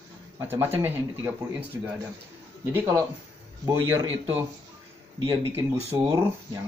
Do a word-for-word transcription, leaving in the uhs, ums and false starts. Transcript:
Macam-macam ya, yang di tiga puluh inch juga ada. Jadi kalau Boyer itu dia bikin busur yang